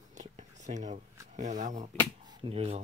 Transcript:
Is there anything of, yeah, that one will be near the